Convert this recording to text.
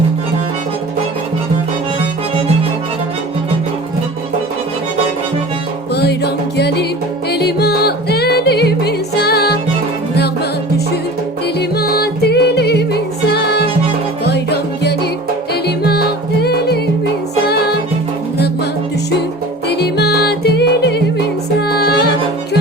Bayram gəlib elimə, elimizə, nəğmə düşür dilimə, dilimizə. Bayram gəlib elimə, elimizə, nəğmə düşür dilimə, dilimizə.